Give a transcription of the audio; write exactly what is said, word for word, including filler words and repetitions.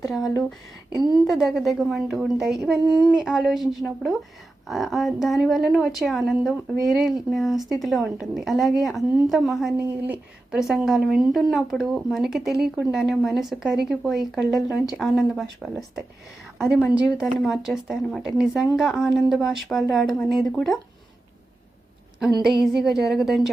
చిత్రాలు ఎంత దగదగమంటూ ఉంటాయి. ఇవన్నీ ఆలోచించినప్పుడు దాని వలన వచ్చే ఆనందం వేరే స్థితిలో ఉంటుంది. అలాగే అంత మహనీయులి ప్రసంగాలు వింటున్నప్పుడు మనకి తెలియకుండానే మనసు కరిగిపోయి కళ్ళల్లోంచి ఆనంద బాష్పాలు వస్తాయి. అది మన జీవితాన్ని మార్చేస్తాయి అన్నమాట. నిజంగా ఆనంద బాష్పాలు రావడం అనేది కూడా అంత ఈజీగా జరగదని.